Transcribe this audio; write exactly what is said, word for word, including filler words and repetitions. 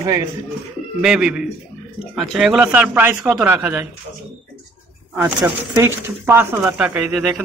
হয়ে গেছে বেবি। আচ্ছা, এগুলো স্যার প্রাইস কত রাখা যায়? আচ্ছা, ফিক্সড পাঁচ হাজার টাকা। এই যে দেখেন।